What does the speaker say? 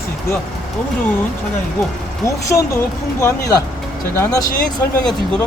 수 있고요. 너무 좋은 차량이고 옵션도 풍부합니다. 제가 하나씩 설명해 드리도록.